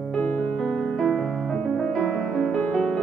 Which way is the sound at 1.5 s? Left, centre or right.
Centre.